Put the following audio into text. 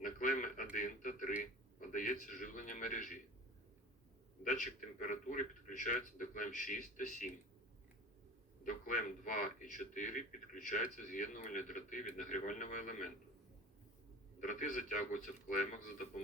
На клеми 1 та 3 подається живлення мережі. Датчик температури підключається до клем 6 та 7. До клем 2 і 4 підключаються з'єднувальні дроти від нагрівального елементу. Дроти затягуються в клемах за допомогою.